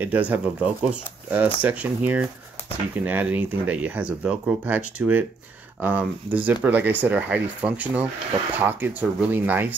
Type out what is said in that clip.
It does have a Velcro section here, so you can add anything that has a Velcro patch to it. The zipper, like I said, are highly functional. The pockets are really nice.